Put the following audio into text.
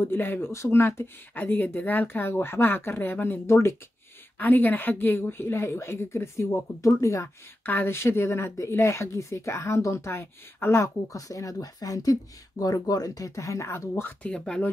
Ilaahay bay u sugnaatay. Adiga dadaalkaaga waxbaha ka reebanin, duldhig. Anigana xaggeyga wixii Ilaahay wax iga garasii waa ku duldhigaa. Qaadashadeedana hadda Ilaahay xaggiisay ka ahaan doontahay. Allaha kuu kasta inaad wax fahantid goori goor intay tahayna aad waqtiga.